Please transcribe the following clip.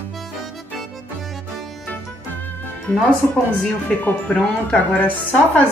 Nosso pãozinho ficou pronto, agora é só fazer.